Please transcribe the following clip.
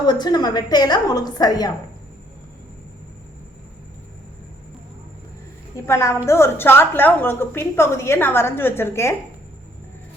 வச்சு நம்ம வெட்டையில் உங்களுக்கு சரியாகும். இப்போ நான் வந்து ஒரு சார்ட்டில் உங்களுக்கு பின்பகுதியை நான் வரைஞ்சி வச்சுருக்கேன்.